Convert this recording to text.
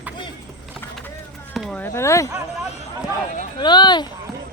สวยไปเลย ไปเลย